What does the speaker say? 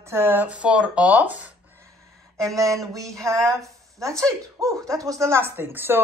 4 off. And then we have, that's it. Oh, that was the last thing. So.